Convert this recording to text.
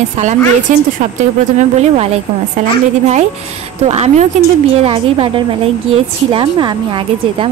সালাম দিয়েছেন। তো সব থেকে প্রথমে বলি ওয়ালাইকুম আসসালাম দিদি ভাই। তো আমিও কিন্তু বিয়ের আগেই বাড্ডার মেলায় গিয়েছিলাম, আমি আগে যেতাম।